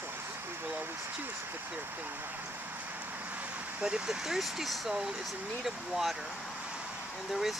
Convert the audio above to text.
Choice. We will always choose the clear, clean water. But if the thirsty soul is in need of water and there is